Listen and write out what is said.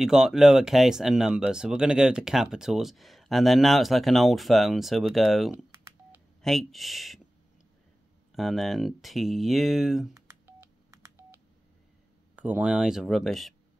You got lowercase and numbers. So we're going to go to capitals, and then now it's like an old phone. So we'll go H and then TU. Cool, my eyes are rubbish.